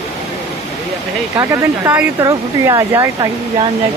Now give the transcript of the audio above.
का कहते हैं ताकि तोरो फुटी आ जाए ताकि जान जाए।